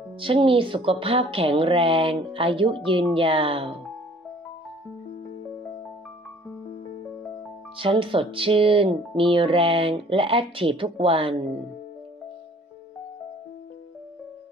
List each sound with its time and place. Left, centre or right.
0.2 s speech: right
7.7 s speech: right